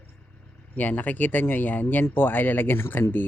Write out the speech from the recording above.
Yan, nakikita nyo yan. Yan po ay lalagyan ng kandila.